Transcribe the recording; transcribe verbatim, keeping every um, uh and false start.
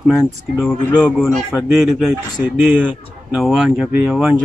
Kidogo kidogo na ufadhili pia itusaidie, na uwanja pia uwanja.